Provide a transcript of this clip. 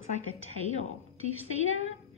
It's like a tail. Do you see that?